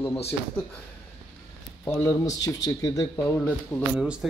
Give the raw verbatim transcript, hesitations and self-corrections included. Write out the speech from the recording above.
Uygulaması yaptık. Farlarımız çift çekirdek power L E D kullanıyoruz. Tek